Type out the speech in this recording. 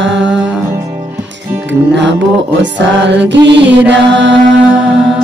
Knabo o salgira.